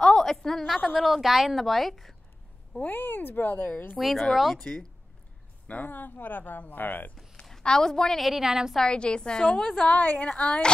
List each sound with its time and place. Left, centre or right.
0.0 s a sound: centre
1.0 s a woman's voice: centre
2.8 s speech: left
3.9 s a woman's voice: centre
5.7 s a woman's voice: left
7.6 s a woman's voice: centre
8.2 s a woman's voice: centre
8.7 s a woman's voice: left
10.1 s a woman's voice: left